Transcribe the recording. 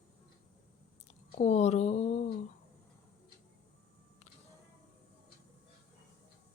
করো।